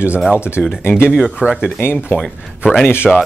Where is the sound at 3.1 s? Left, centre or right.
Centre.